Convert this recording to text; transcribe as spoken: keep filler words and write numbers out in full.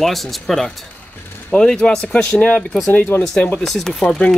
Licensed product. Well, I need to ask a question now because I need to understand what this is before I bring